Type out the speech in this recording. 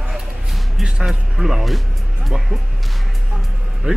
पिस size ठुलो भएको है बसको है।